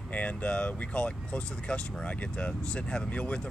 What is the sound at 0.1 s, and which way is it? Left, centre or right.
Speech, left.